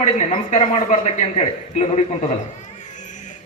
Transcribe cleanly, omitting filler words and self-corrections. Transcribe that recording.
ಮಾಡಿದ್ನಿ, ನಮಸ್ಕಾರ ಮಾಡಬಾರ್ದಕ್ಕೆ ಅಂತ ಹೇಳಿ. ಇಲ್ಲ ನೋಡಿ ಕುಂತದಲ್ಲ.